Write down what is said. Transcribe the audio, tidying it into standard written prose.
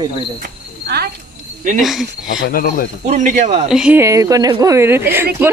কোনে গভীর।